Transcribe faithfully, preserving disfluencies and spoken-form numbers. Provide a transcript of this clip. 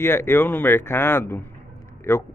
Eu no mercado, eu